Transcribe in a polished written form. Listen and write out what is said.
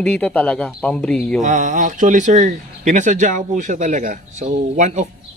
Dito talaga, pang Brio. Actually sir, pinasadya ko po siya talaga. So one of